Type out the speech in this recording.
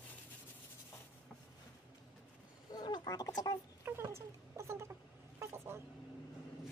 Oh my God, the jiggles. Come from the center. First.